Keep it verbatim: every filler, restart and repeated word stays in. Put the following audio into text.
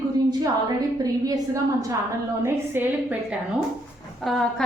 గురించి ఆల్రెడీ ప్రీవియస్గా మన ఛానల్లోనే సేల్కి పెట్టాను.